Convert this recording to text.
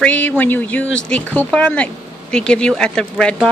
Free when you use the coupon that they give you at the Redbox.